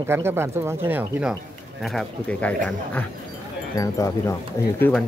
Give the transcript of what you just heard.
กันกับบ้านสมหวังแชนแนลพี่น้องนะครับ อยู่ใกล้ๆ กัน อ่ะ ย่างต่อพี่น้อง อันนี้คือบรร